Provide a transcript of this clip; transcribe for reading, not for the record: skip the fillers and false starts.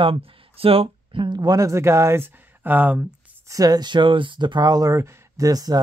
So one of the guys shows the Prowler this